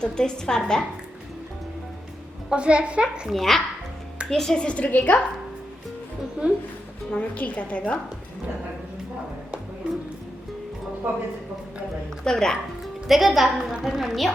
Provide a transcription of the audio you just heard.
To jest twarde. Orzeszek? Nie. Jeszcze chcesz drugiego? Mhm. Mamy kilka tego. Odpowiedz, odpowiadaj. Dobra. Tego dawno na pewno nie.